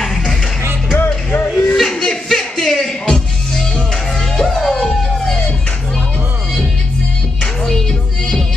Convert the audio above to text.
50-50.